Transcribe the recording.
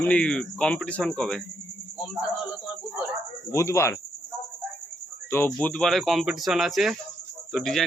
এমনি কম্পিটিশন কবে? কম্পিটিশন হলো তোমার বুধবারে। বুধবার। তো বুধবারে কম্পিটিশন আছে। তো ডিজাইন।